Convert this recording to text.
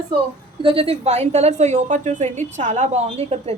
So ఇది వచ్చేసి wine colour. So yoke part చూసేయండి, చాలా బాగుంది. ఇక్కడ థ్రెడ్.